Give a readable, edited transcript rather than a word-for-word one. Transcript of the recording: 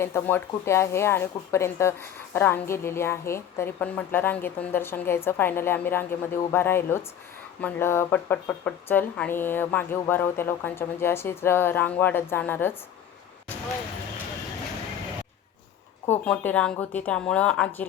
मठ कुठे आहे आणि कुठपर्यंत रांग गेलेली आहे. तरी पण म्हटलं रांगेतून दर्शन घ्यायचं. फायनली आम्ही रांगेमध्ये उभा राहिलोच. म्हटलं पटपट पटपट चल आणि मागे उभा राहू त्या लोकांच्या, म्हणजे अशीच रांग वाढत जाणारच. खूप मोठी रांग होती, त्यामुळं आजी.